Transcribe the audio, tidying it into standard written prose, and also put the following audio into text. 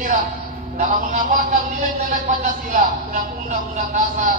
Dalam mengamalkan nilai-nilai Pancasila dan Undang-Undang Dasar.